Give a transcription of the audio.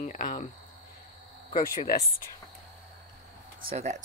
Grocery list. So that's